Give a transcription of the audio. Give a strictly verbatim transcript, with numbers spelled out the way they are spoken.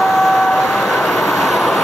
(no speech)